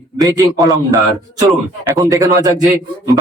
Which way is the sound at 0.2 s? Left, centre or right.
Centre.